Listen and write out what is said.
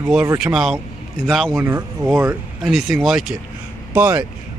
Will ever come out in that one or anything like it. But